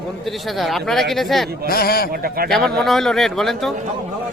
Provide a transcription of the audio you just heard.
29,000। আপনারা কিনেছেন? হ্যাঁ। কেমন মনে হলো রেট বলেন তো?